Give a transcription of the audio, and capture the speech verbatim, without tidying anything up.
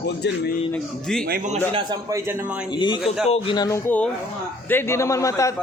Huwag dyan, may nag... May mga Hindi, wala. sinasampay dyan ng mga hindi maganda. Iniikot ko, ginanong ko. Oh. Hindi, di naman mata.